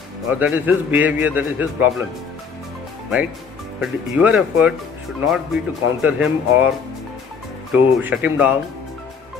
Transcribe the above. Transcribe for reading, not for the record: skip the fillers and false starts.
Or that is his behavior, that is his problem, right? But your effort should not be to counter him or to shut him down.